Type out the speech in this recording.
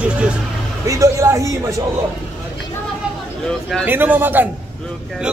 Jus, jus. Ridho ilahi, Masya Allah. Minum mau makan?